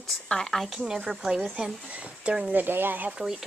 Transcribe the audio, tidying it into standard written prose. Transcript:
I can never play with him during the day. I have to wait.